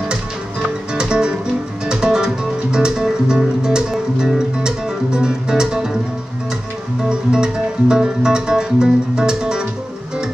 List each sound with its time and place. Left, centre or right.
0.9 s music: right
7.1 s music: centre